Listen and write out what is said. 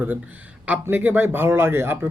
দেন। আপনাকে ভাই ভালো লাগে, আপনার।